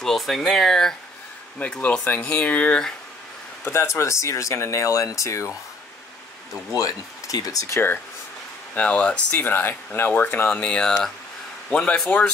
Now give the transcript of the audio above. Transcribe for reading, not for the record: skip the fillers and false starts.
A little thing there, make a little thing here, but that's where the cedar's gonna nail into the wood to keep it secure. Now, Steve and I are now working on the 1x4s.